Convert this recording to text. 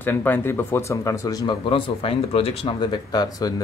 10.3 இப்போ fourth சம்க்கான solution பார்க்க போகிறோம். So find the projection of the vector. So இந்த